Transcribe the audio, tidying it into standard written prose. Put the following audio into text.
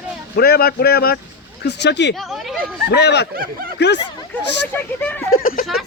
Buraya bak, buraya bak. Kız Çaki. Buraya bak. Kız.